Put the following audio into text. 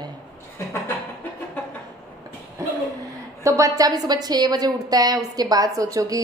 तो बच्चा भी सुबह 6 बजे उठता है, उसके बाद सोचो कि।